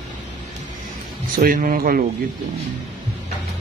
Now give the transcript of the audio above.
So yun mga kalugit. Oh.